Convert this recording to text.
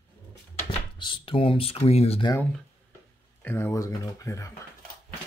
Storm screen is down, and I wasn't going to open it up.